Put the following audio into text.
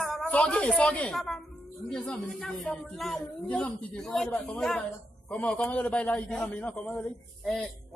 Sa w genyen, sa w genyen? M gen zanmi m ki gen, m gen zanmi m ki gen, kòman yo rele bagay la? Kòman yo rele bagay la, li gen nan men l lan, kòman yo rele?